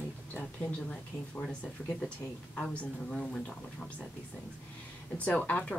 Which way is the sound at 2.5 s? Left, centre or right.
Centre.